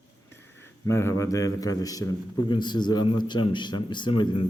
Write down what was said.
Merhaba değerli kardeşlerim. Bugün sizlere anlatacağım işlem istemediğiniz